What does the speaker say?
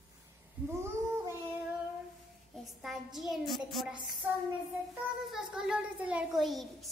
Bluebird está lleno de corazones de todos los colores del arco iris.